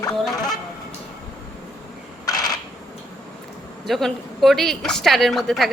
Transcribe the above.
যখন কড়ি স্টারের মধ্যে থাকে।